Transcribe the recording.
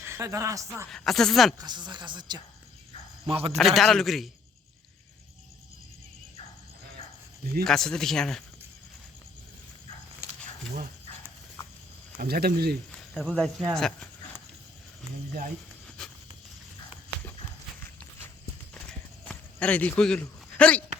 দাঁড়া, আস্তা। আচ্ছা আচ্ছা যান। কাছে যা, কাছে যা। মা বাদ। আরে দাঁড়া লোক রে। কাছে দেখি না। আমি যাইতাম রে। তারপর যাইস না। আমি যাই। আরে এদিকে কই গেল? আরে।